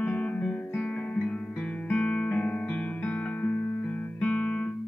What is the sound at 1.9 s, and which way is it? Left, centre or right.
Music, left.